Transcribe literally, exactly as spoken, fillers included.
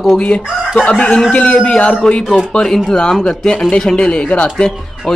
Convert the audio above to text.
हो गई है। तो अभी इनके लिए भी यार कोई प्रॉपर इंतज़ाम करते हैं, अंडे शंडे लेकर आते हैं। और।